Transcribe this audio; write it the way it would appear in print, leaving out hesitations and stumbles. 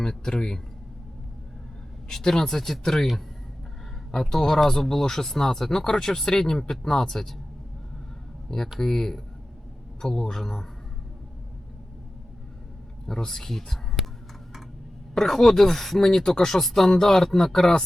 3. 14,3. А того разу було 16. Ну, короче, в середньому 15. Як і положено. Розхід. Приходив мені тільки що стандарт на красний.